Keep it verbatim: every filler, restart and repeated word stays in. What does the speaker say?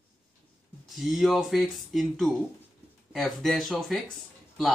G of x into f dash of x.